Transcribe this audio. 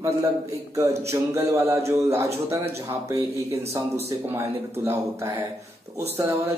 मतलब एक जंगल वाला जो राज होता है ना, जहां पे एक इंसान दूसरे को मारने पे तुला होता है, तो उस तरह वाला।